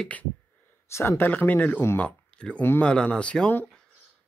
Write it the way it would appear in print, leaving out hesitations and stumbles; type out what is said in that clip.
سأنطلق من الأمة. الأمة، la nation.